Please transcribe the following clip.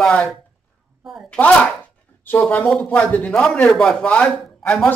By 5. 5. So if I multiply the denominator by 5, I must